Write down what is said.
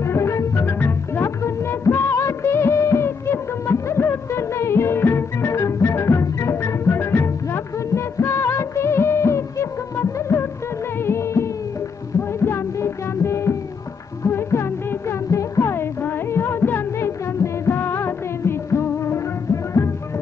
रब ने साडी किस्मत लुट लई, रब ने साडी किस्मत लुट लई। ओए जांदे जांदे, ओए जांदे जांदे, हाय हाय ओ जांदे जांदे राह दे विचों।